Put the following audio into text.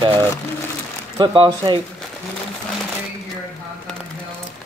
The football shape. Someday here at Hans on the Hill.